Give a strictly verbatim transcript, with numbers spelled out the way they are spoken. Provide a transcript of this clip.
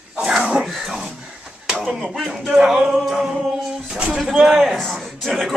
Down, down, From the windows to the grass, to the